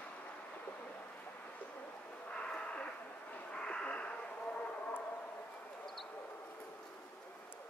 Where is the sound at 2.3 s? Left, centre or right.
Centre.